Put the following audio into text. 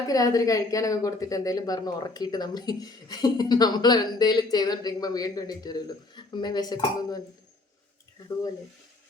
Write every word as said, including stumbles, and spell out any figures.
രാത്രി കഴിക്കാനൊക്കെ കൊടുത്തിട്ട് എന്തെങ്കിലും പറഞ്ഞ് ഉറക്കിയിട്ട് നമ്മൾ നമ്മൾ എന്തെങ്കിലും ചെയ്തോണ്ടിരിക്കുമ്പോൾ വീണ്ടും എണീറ്റ് വരുമല്ലോ, അമ്മ വിശക്കുന്നു എന്ന് പറഞ്ഞിട്ട്. അതുപോലെ.